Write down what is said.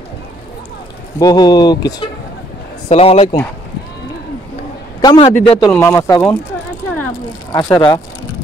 বহু কিছু। আসসালামু আলাইকুম। কাম হাদি দেতল মামা সাবন? 10।